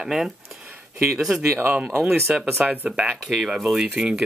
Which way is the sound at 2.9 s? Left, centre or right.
Centre.